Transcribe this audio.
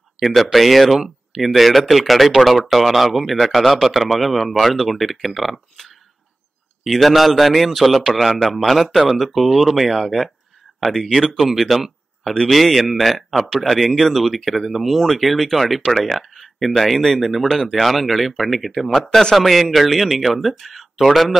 இந்த பெயரும் இந்த இடத்தில் கடை போடப்பட்டவனாகவும் இந்த கதாபாத்திரமாக இவன் வாழ்ந்து கொண்டிருக்கின்றான். இதனால் தானேன்னு சொல்லப்படுற அந்த மனத்தை வந்து கூர்மையாக அது இருக்கும் விதம், அதுவே என்ன, அப்படி அது எங்கிருந்து உதிக்கிறது, இந்த மூணு கேள்விக்கும் அடிப்படையா இந்த 5 5 நிமிட தியானங்களையும் பண்ணிக்கிட்டு மற்ற சமயங்கள்லையும் நீங்க வந்து தொடர்ந்து.